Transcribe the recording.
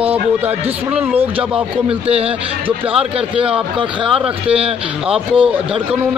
होता है। डिसिप्लिन लोग जब आपको मिलते हैं, जो प्यार करते हैं, आपका ख्याल रखते हैं, आपको धड़कनों में।